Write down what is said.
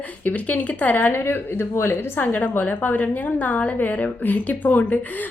ഇവർക്ക് എനിക്ക് തരാനൊരു ഇതുപോലെ ഒരു സങ്കടം പോലെ. അപ്പോൾ അവർ ഞങ്ങൾ നാളെ വേറെ വീട്ടിൽ പോകുന്നുണ്ട്.